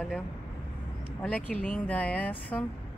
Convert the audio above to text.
Olha que linda essa.